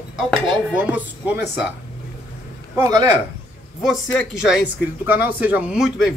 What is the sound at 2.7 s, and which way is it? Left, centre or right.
Speech, centre.